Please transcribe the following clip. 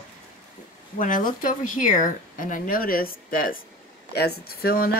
When I looked over here and I noticed that as it's filling